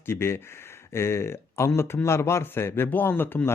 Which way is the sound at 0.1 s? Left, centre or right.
Left.